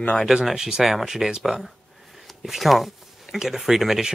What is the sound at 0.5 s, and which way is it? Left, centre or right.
Speech, centre.